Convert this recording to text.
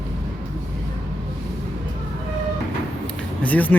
Зі